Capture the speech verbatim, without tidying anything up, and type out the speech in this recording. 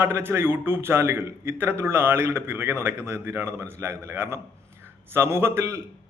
നാട്ടിലെ ചില യൂട്യൂബ് ചാനലുകൾ ഇത്തരത്തിലുള്ള ആളുകളുടെ പിറകെ നടക്കുന്നത് എന്തിനാണെന്ന് മനസ്സിലാകുന്നില്ല. കാരണം സമൂഹത്തിൽ